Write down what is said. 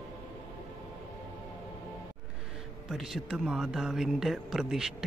പരിശുദ്ധ മാതാവിന്റെ പ്രതിഷ്ഠ.